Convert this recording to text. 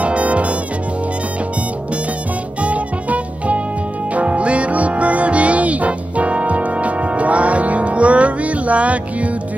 Little birdie, why you worry like you do?